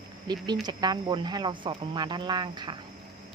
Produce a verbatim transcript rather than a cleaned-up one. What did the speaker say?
ริบบิ้นจากด้านบนให้เราสอดลงมาด้านล่างค่ะ